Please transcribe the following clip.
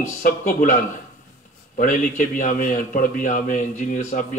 सबको बुलाना है, पढ़े लिखे भी आवे, अनपढ़ भी आवे, इंजीनियर साहब भी।